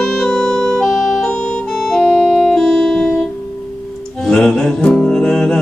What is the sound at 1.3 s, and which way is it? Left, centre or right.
Music, left.